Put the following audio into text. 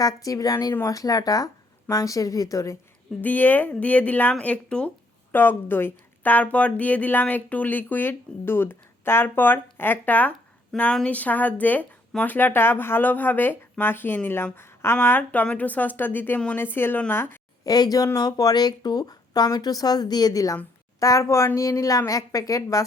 কাচ্চি বিরিয়ানির মশলাটা মাংসের ভিতরে দিয়ে দিয়ে দিলাম একটু টক দই, তারপর দিয়ে দিলাম একটু লিকুইড দুধ। তারপর একটা নাড়ুনির সাহায্যে মশলাটা ভালোভাবে মাখিয়ে নিলাম। আমার টমেটো সসটা দিতে মনে ছিল না, এই জন্য পরে একটু টমেটো সস দিয়ে দিলাম। তারপর নিয়ে নিলাম এক প্যাকেট।